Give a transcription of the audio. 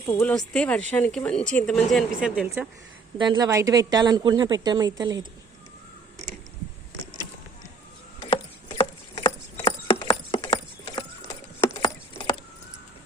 పువ్వులు వస్తే వర్షానికి మంచి ఎంత మంచిగా అనిపిస్తుంది తెలుసా. దాంట్లో వైట్ పెట్టాలనుకున్నా పెట్టడం అయితే లేదు.